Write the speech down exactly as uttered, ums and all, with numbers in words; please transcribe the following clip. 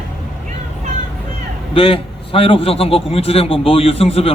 네, 사일오 부정선거 국민투쟁본부 유승수 변.